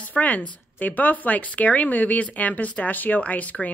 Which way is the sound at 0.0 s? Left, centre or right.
Left.